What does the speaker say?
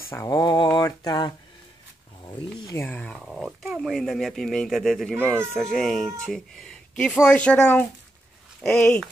Horta. Olha, olha o tamanho da minha pimenta dedo de moça, gente. Que foi, Chorão? Ei!